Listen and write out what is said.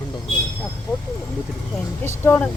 Support എനിക്കിഷ്ടമാണ്.